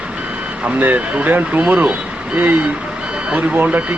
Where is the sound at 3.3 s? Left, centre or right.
Right.